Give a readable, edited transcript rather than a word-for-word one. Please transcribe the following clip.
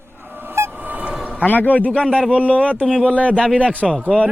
আমাকে ওই দোকানদার বললো তুমি বলে দাবি রাখছো।